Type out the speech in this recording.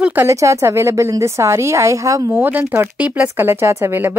Color charts available in this saree. I have more than 30 plus color charts available.